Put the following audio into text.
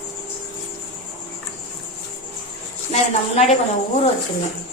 நான் இதை முன்னாடியே கொஞ்சம் ஊற வச்சிருவேன்.